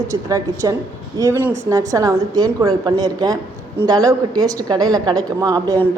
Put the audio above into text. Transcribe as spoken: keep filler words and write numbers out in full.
Chitra kitchen. Evening ஸ்நாக்ஸாக நான் வந்து தேன் குழல் பண்ணியிருக்கேன். இந்த அளவுக்கு டேஸ்ட்டு கடையில் கிடைக்குமா அப்படின்ற.